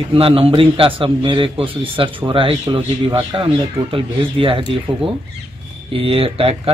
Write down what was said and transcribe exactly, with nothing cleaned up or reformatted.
इतना नंबरिंग का सब मेरे को रिसर्च हो रहा है इकोलॉजी विभाग का, हमने टोटल भेज दिया है D F O को कि ये टैग का।